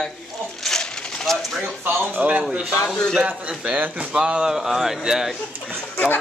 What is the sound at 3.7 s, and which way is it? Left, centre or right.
Speech, right.